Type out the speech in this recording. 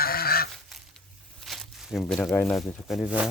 Yung pinakain natin sa kanila.